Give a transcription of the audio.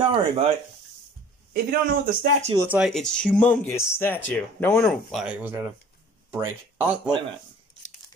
Don't worry about it. If you don't know what the statue looks like, it's humongous statue. No wonder why it was gonna break. Wait a minute.